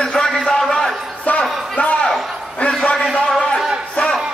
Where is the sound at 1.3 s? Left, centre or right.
Left.